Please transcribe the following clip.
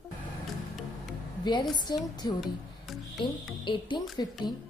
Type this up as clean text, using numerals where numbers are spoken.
Weierstrass theory. In 1815,